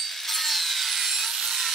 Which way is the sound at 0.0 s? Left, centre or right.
Centre.